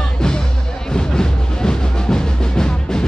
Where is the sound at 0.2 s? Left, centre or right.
Centre.